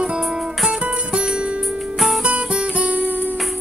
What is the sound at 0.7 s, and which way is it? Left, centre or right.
Music, right.